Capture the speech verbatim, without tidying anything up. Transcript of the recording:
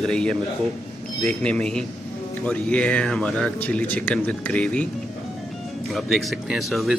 रही है मेरे को देखने में ही। और ये है हमारा chilli chicken with gravy, आप देख सकते हैं सर्विस।